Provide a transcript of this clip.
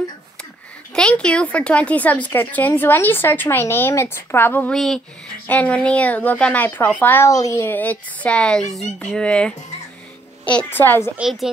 Thank you for 20 subscriptions. When you search my name, it's probably, and when you look at my profile, it says 18.